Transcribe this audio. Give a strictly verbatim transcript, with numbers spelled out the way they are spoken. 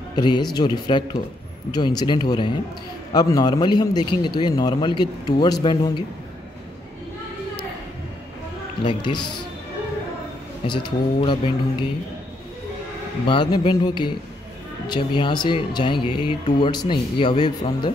Raise जो refract हो, जो इंसिडेंट हो रहे हैं। अब नॉर्मली हम देखेंगे तो ये नॉर्मल के टूवर्ड्स बेंड होंगे, लाइक this, ऐसे थोड़ा बेंड होंगे, बाद में बेंड होके जब यहाँ से जाएंगे ये टूवर्ड्स नहीं, ये away from the.